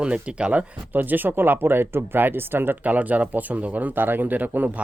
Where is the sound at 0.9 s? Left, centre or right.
Right.